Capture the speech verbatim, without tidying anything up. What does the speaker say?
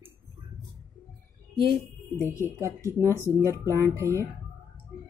ये देखिए कितना सुंदर प्लांट है ये।